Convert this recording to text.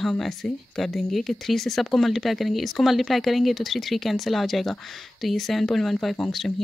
हम ऐसे कर देंगे कि 3 से सबको मल्टीप्लाई करेंगे, इसको मल्टीप्लाई करेंगे तो 3 3 कैंसिल आ जाएगा, तो ये 7.15 ऑंगस्ट्रॉम ही।